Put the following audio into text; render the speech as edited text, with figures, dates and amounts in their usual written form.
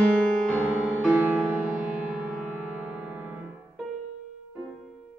(no speech)